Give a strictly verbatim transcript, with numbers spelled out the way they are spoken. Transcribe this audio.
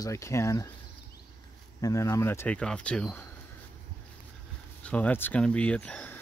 As I can, and then I'm gonna take off too. So that's gonna be it.